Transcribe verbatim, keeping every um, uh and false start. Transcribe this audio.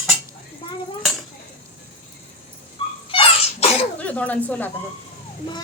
तुझ्या तोंडाने सोला आता.